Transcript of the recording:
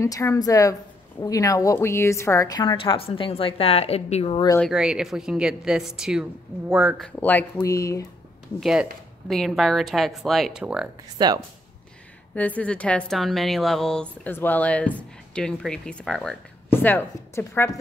In terms of, you know, what we use for our countertops and things like that, it'd be really great if we can get this to work like we get the Envirotex light to work. So this is a test on many levels, as well as doing a pretty piece of artwork. So to prep